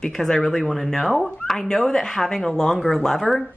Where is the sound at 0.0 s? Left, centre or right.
Centre.